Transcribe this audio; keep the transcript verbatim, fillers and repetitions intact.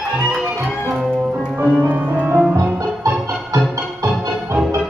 (no speech)